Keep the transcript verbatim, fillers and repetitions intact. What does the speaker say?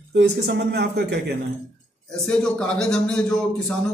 तो इसके संबंध में आपका क्या कहना है? ऐसे जो कागज हमने जो किसानों।